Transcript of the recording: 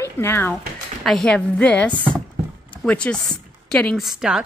Right now, I have this, which is getting stuck.